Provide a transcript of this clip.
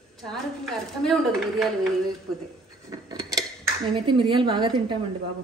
చారుకి అర్థమే ఉండదు మిరియాలు వేయకపోతే. మేమైతే మిరియాలు బాగా తింటామండి బాబు.